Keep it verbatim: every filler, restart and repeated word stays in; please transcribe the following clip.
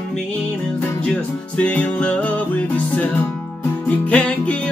Meanings than just stay in love with yourself. You can't give.